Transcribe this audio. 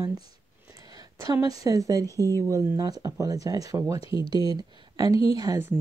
Thomas says that he will not apologize for what he did and he has